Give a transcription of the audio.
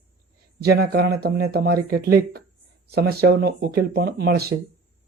જેના કારણે તમને તમારી કેટલીક સમસ્યાઓનો ઉકેલ પણ મળશે.